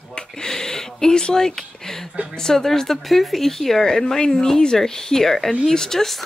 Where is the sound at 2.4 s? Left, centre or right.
Centre.